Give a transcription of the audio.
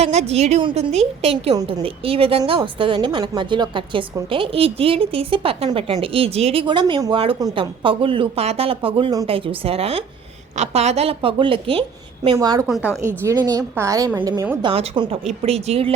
విధంగా జీడి ఉంటుంది, టెంకి ఉంటుంది. ఈ విధంగా వస్తుందండి మనకు మధ్యలో కట్ చేసుకుంటే. ఈ జీడి తీసి పక్కన పెట్టండి. ఈ జీడి కూడా మేము వాడుకుంటాం. పగుళ్ళు, పాదాల పగుళ్ళు ఉంటాయి చూసారా, ఆ పాదాల పగుళ్ళకి మేము వాడుకుంటాం. ఈ జీడిని పారేయమండి, మేము దాచుకుంటాం. ఇప్పుడు ఈ జీడులు.